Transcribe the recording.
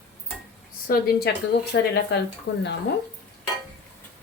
So దీన్ని చక్కగా ఒకసారి ఇలా కలుపుకుందాము.